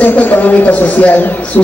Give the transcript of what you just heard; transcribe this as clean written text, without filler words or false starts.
Consejo Económico Social, su